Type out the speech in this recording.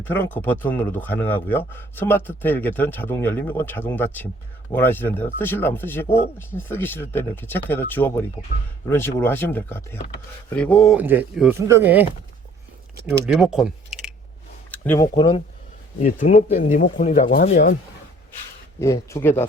트렁크 버튼으로도 가능하고요. 스마트 테일게이트는 자동 열림, 이건 자동 닫힘. 원하시는 대로 쓰시려면 쓰시고 쓰기 싫을 때는 이렇게 체크해서 지워버리고 이런 식으로 하시면 될 것 같아요. 그리고 이제 요 순정에 요 리모컨은 이 등록된 리모컨이라고 하면 예, 두 개 다.